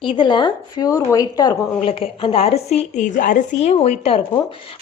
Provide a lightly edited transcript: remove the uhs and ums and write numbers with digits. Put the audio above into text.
இதில் பியூர் ஒயிட்டாக இருக்கும் உங்களுக்கு. அந்த அரிசி, இது அரிசியே ஒயிட்டாக இருக்கும்.